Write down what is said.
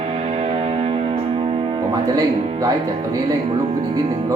ผมอาจจะเร่ง drive จากตัวนี้เร่ง volume ขึ้นอีกนิดหนึ่งล